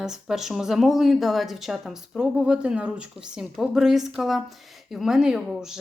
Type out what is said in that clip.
В першому замовленні дала дівчатам спробувати, на ручку всім побризкала. І в мене його вже.